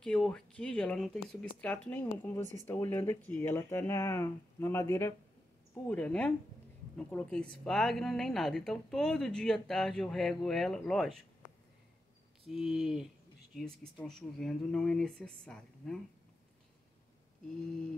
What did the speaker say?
Porque a orquídea, ela não tem substrato nenhum, como vocês estão olhando aqui. Ela tá na madeira pura, né? Não coloquei esfagno nem nada. Então, todo dia à tarde eu rego ela, lógico que os dias que estão chovendo não é necessário, né? E